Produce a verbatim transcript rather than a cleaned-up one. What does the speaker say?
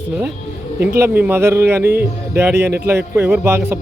ఇంట్లో మీ మదర్ కానీ డాడీ కానీ ఎట్లా ఎక్కువ ఎవరు బాగా సపోర్ట్?